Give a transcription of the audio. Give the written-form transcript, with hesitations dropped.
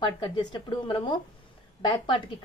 Part cut చేసేటప్పుడు మనము back పార్ట్కి.